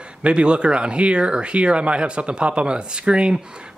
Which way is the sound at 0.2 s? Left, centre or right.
Right.